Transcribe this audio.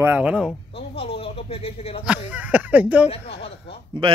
Não. Então não falou, eu peguei, cheguei lá também. Então. Uma roda só.